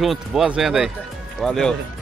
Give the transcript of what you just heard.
Junto, boas vendas aí. Valeu.